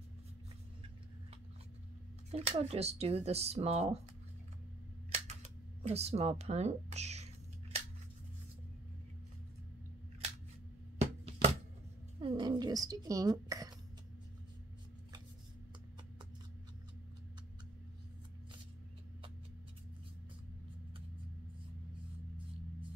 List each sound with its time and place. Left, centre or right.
2.3 s speech: right
5.1 s camera: right
11.0 s a sound: right
12.2 s cough: right